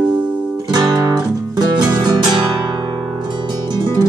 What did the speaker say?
(no speech)